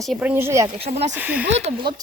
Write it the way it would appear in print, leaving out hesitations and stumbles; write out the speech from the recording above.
Є бронежилет. Якщо б у нас їх не було, то було б.